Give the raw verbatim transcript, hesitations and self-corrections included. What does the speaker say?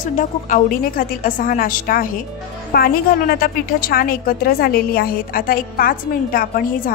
सुद्धा खूप आवडीने खातील असा हा नाश्ता आहे. पाणी घालून आता पिठं छान एकत्र झालेली आहेत. आता एक पाच मिनटं आपण ही झाकून.